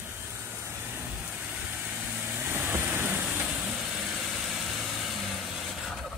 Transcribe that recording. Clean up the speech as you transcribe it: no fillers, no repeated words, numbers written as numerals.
(no speech)